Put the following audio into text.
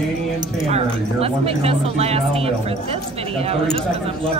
All right, let's make this the last stand for this video, just because I'm sure.